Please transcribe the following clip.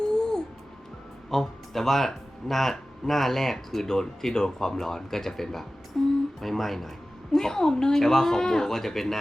อ๋อแต่ว่าหน้าแรกคือโดนที่โดนความร้อนก็จะเป็นแบบ อืม ไม่ไหม้หน่อย อุ้ยหอมเนย แต่ว่าของโบ มาก ก็จะเป็นหน้า